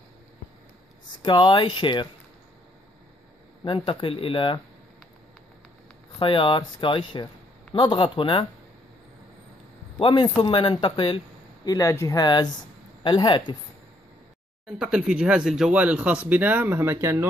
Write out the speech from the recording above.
Sky Share. ننتقل إلى خيار Sky Share، نضغط هنا ومن ثم ننتقل إلى جهاز الهاتف. ننتقل في جهاز الجوال الخاص بنا مهما كان.